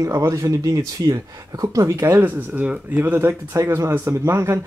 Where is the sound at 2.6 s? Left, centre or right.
Right.